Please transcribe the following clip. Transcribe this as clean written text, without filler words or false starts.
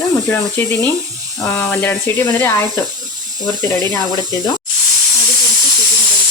ಮುಚ್ಚಳ ಮುಚ್ಚಿದ್ದೀನಿ. ಒಂದೆರಡು ಸೀಟಿ ಬಂದರೆ ಆಯಿತು, ಪೂರ್ತಿ ರೆಡಿನೇ ಆಗ್ಬಿಡುತ್ತೆ ಇದು. ನೋಡಿ ಫ್ರೆಂಡ್ಸ್, ಸೀಟಿನ.